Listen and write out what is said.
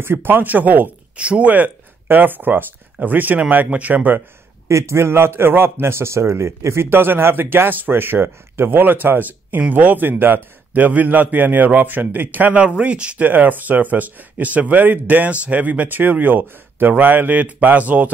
If you punch a hole through a earth crust and reach in a magma chamber, it will not erupt necessarily. If it doesn't have the gas pressure, the volatiles involved in that, there will not be any eruption. It cannot reach the earth's surface. It's a very dense, heavy material, the rhyolite, basalt.